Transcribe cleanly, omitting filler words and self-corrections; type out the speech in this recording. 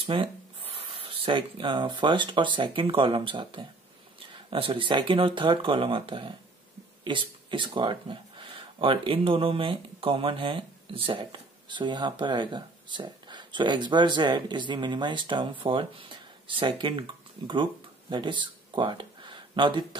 इसमें फर्स्ट और second columns आते हैं, सॉरी सेकंड और थर्ड कॉलम आता है इस क्वाड में, और इन दोनों में कॉमन है z। सो यहाँ पर आएगा z। So x bar z is the minimized term for second group, that is quad. Now the